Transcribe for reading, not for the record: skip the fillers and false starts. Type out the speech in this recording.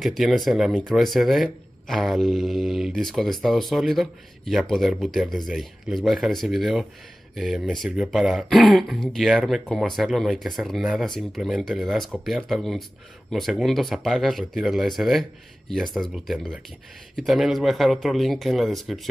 Que tienes en la micro SD al disco de estado sólido y ya poder bootear desde ahí. Les voy a dejar ese video, me sirvió para guiarme cómo hacerlo. No hay que hacer nada, simplemente le das copiar, tarda unos segundos, apagas, retiras la SD y ya estás booteando de aquí. Y también les voy a dejar otro link en la descripción.